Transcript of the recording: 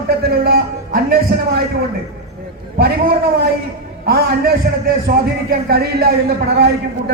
ത്തിലുള്ള അന്വേഷണമായതുകൊണ്ട് പരിപൂർണമായി ആ അന്വേഷണത്തെ സ്വാധീനിക്കാൻ കഴിയില്ല എന്ന് പിണറായിക്കും.